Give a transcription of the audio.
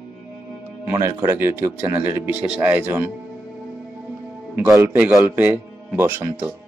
মনের খোরাক ইউটিউব চ্যানেলের বিশেষ আয়োজন গল্পে গল্পে বসন্ত।